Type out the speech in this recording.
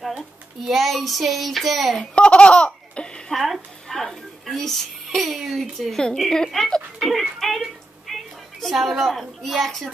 Yeah, he saved it. Huh? He saved it. So look, he accidentally.